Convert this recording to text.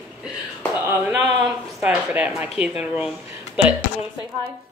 But all in all, sorry for that, my kids in the room. But you want to say hi?